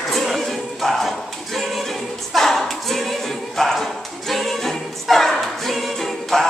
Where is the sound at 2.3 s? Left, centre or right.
Centre.